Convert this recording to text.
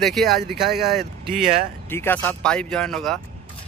देखिए आज दिखाएगा टी है, टी का साथ पाइप जॉइन होगा।